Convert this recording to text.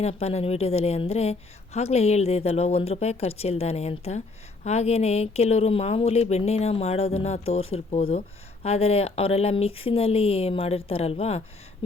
ಏನಪ್ಪ ನನ್ನ ವೀಡಿಯೋದಲ್ಲಿ ಅಂದರೆ, ಆಗಲೇ ಹೇಳ್ದೆ ಇದಲ್ವ, 1 ರೂಪಾಯಿ ಖರ್ಚಿಲ್ದಾನೆ ಅಂತ. ಹಾಗೆಯೇ ಕೆಲವರು ಮಾಮೂಲಿ ಬೆಣ್ಣೆನ ಮಾಡೋದನ್ನು ತೋರಿಸಿರ್ಬೋದು, ಆದರೆ ಅವರೆಲ್ಲ ಮಿಕ್ಸಿನಲ್ಲಿ ಮಾಡಿರ್ತಾರಲ್ವ.